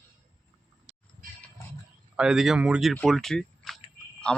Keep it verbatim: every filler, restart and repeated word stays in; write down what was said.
আর এদিকে মুরগির পোলট্রি।